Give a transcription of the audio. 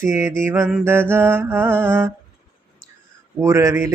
தேதி வந்ததா? உறவிலே.